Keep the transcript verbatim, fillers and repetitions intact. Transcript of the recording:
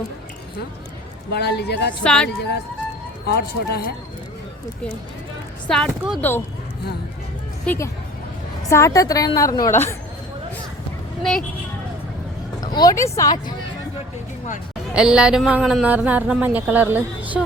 हाँ, बड़ा लीजिएगा, छोटा साठ। लीजिएगा और छोटा है। ഓക്കെ, സാട്ട് കോ ദോ. हाँ। ठीक है. സാട്ട് എത്രയെന്ന് അറിഞ്ഞൂടാ. What is സാട്ട്? എല്ലാരും വാങ്ങണം എന്ന് പറഞ്ഞ പറഞ്ഞ മഞ്ഞ കളറിൽ.